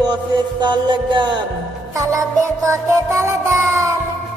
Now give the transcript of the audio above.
से सलगम, तालबे स से तलदान।